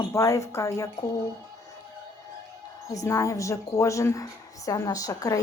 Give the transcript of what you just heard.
Баївка, яку знає вже кожен, вся наша країна.